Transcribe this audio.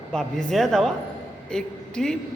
বা ভিজিয়ে দেওয়া একটি।